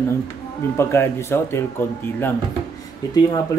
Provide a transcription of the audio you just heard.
Yung pagkain dito sa hotel, konti lang. Ito yung nga pala.